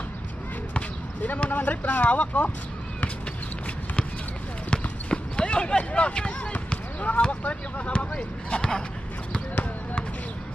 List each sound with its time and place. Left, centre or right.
0.7 s speech: left
4.6 s clip-clop: left
6.7 s speech: left